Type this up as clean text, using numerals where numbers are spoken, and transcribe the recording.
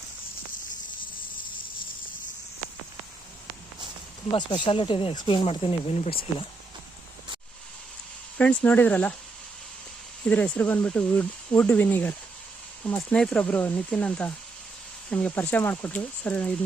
ತುಂಬ ಸ್ಪೆಷಾಲಿಟಿ ಇದೆ, ಎಕ್ಸ್ಪ್ಲೇನ್ ಮಾಡ್ತೀನಿ, ಬೆನಿಫಿಟ್ಸ್ ಎಲ್ಲ. ಫ್ರೆಂಡ್ಸ್, ನೋಡಿದ್ರಲ್ಲ, ಇದರ ಹೆಸರು ಬಂದ್ಬಿಟ್ಟು ವುಡ್ ವಿನಿಗರ್. ನಮ್ಮ ಸ್ನೇಹಿತರೊಬ್ಬರು ನಿತಿನ್ ಅಂತ ನಮಗೆ ಪರಿಚಯ ಮಾಡಿಕೊಟ್ರು. ಸರ್, ಇದು.